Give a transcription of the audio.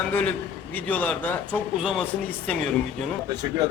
Ben böyle videolarda çok uzamasını istemiyorum videonun. Teşekkür ederim.